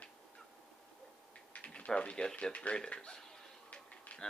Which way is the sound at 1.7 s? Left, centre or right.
Centre.